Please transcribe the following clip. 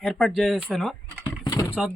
ఏర్పాటు చేసేసాను. ఇప్పుడు చూద్దాం.